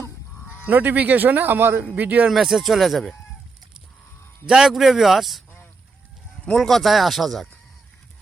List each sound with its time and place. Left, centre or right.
0.4 s speech: right
2.3 s speech: centre
4.4 s speech: centre
6.5 s speech: centre